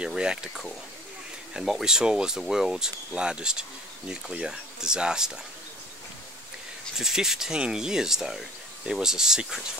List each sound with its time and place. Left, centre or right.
0.0 s speech: centre
7.0 s speech: centre